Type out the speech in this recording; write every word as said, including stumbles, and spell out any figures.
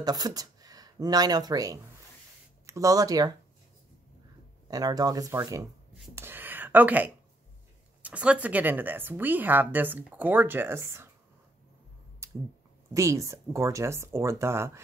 The foot nine oh three. Lola dear. And our dog is barking. Okay. So let's get into this. We have this gorgeous, these gorgeous, or the